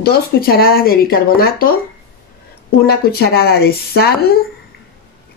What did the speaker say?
2 cucharadas de bicarbonato, una cucharada de sal.